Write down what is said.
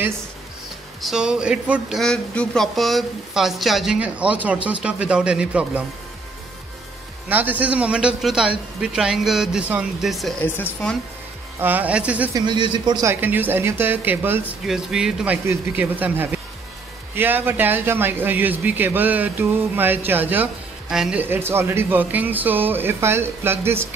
So it would do proper fast charging and all sorts of stuff without any problem. Now this is a moment of truth. I'll be trying this on this Asus phone. As this is female USB port, so I can use any of the cables, USB to micro USB cables I'm having. Here I have attached a USB cable to my charger and it's already working. So if I plug this